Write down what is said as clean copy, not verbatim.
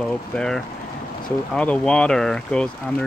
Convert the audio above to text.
Slope there. So all the water goes under.